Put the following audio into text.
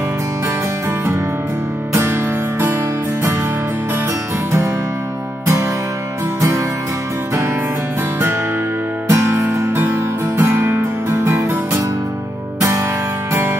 (no speech)